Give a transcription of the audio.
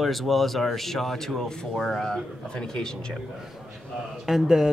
As well as our SHA-204 authentication chip. And the